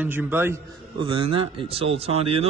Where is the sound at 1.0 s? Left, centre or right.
Centre.